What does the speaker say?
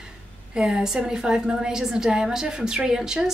75 millimeters in diameter from 3 inches.